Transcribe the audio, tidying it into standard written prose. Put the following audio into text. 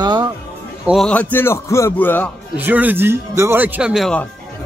Ont raté leur coup à boire, je le dis, devant la caméra.